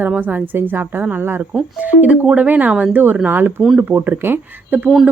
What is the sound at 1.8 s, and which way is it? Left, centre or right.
A woman's voice, right.